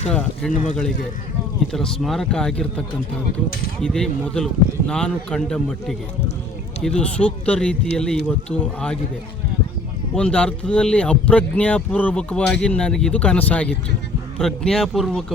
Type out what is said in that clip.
ಹೆಣ್ಣುಮಗಳಿಗೆ ಈ ಥರ ಸ್ಮಾರಕ ಆಗಿರ್ತಕ್ಕಂಥದ್ದು ಇದೇ ಮೊದಲು ನಾನು ಕಂಡ ಮಟ್ಟಿಗೆ. ಇದು ಸೂಕ್ತ ರೀತಿಯಲ್ಲಿ ಇವತ್ತು ಆಗಿದೆ. ಒಂದು ಅರ್ಥದಲ್ಲಿ ಅಪ್ರಜ್ಞಾಪೂರ್ವಕವಾಗಿ ನನಗಿದು ಕನಸಾಗಿತ್ತು. ಪ್ರಜ್ಞಾಪೂರ್ವಕ.